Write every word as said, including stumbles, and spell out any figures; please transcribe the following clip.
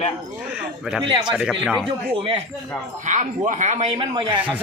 สวัสดีครับสวัสดีครับพี่น้อง ชมพู่แม่หาผัวหาไม่มันมายาก.